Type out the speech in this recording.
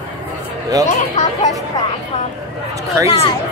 Yep. It's crazy.